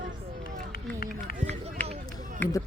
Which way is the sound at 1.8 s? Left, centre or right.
Centre.